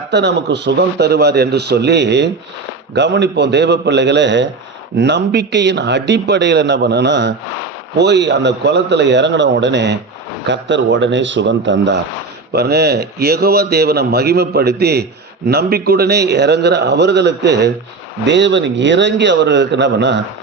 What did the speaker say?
கர்த்தர் நமக்கு சுகம் தருவார் என்று சொல்லி கவனிப்போம். தேவ பிள்ளைகளை, நம்பிக்கையின் அடிப்படையில் என்ன பண்ணனா, போய் அந்த குளத்துல இறங்கின உடனே கர்த்தர் உடனே சுகம் தந்தார். பாருங்க, யெகோவா தேவனை மகிமைப்படுத்தி நம்பிக்கையுடனே இறங்குற அவர்களுக்கு தேவன் இறங்கி அவர்களுக்கு என்ன பண்ணா?